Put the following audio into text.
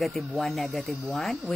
Negative 1, negative 1.